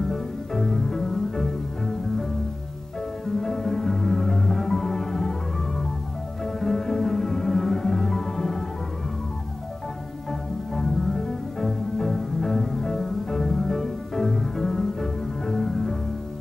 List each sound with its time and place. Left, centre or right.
0.1 s music: centre
3.3 s music: centre
6.4 s music: centre
10.7 s music: centre